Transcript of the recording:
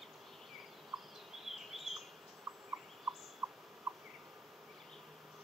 (no speech)